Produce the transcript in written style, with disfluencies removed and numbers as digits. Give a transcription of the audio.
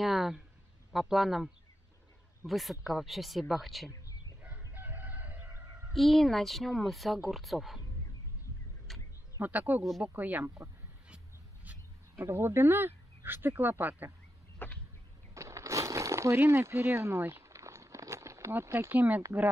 По планам высадка вообще всей бахчи. И начнем мы с огурцов. Вот такую глубокую ямку. Вот глубина штык лопаты. Куриный перегной. Вот такими